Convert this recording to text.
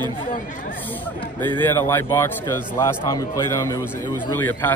They had a light box because last time we played them, it was really a pass.